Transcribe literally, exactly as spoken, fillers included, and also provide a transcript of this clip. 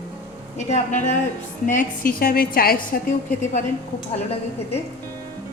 এটা আপনারা স্ন্যাক্স হিসাবে চায়ের সাথেও খেতে পারেন, খুব ভালো লাগে খেতে।